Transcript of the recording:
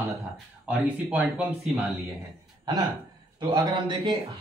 था और इसी पॉइंट को हम सी मान लिए हैं, है ना। तो अगर हम देखें।